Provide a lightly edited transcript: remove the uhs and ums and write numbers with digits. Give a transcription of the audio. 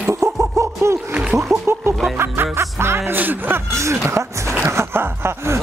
When you're smiling.